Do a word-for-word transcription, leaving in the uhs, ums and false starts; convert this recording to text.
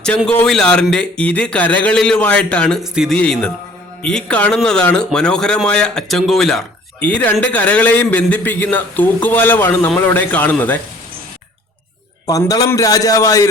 അച്ചൻകോവിലാറിന്റെ ഇരു കരകളിലുമായിട്ടാണ് സ്ഥിതി ചെയ്യുന്നത്. ഈ കാണുന്നതാണ് മനോഹരമായ അച്ചൻകോവിലാർ. ഈ രണ്ട് കരകളെയും ബന്ധിപ്പിക്കുന്ന തൂക്കുപാലമാണ് നമ്മളിവിടെ കാണുന്നത്. പന്തളം രാജാവായിരുന്ന.